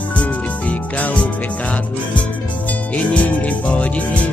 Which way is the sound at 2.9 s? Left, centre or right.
Left.